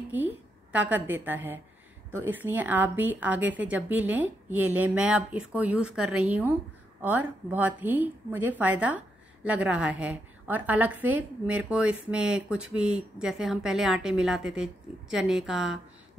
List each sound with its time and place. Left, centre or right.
0.1 s a woman's voice: centre